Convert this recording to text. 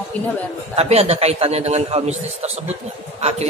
Pindah baru. Tapi ada kaitannya dengan hal mistis tersebut nggak? Akhirnya.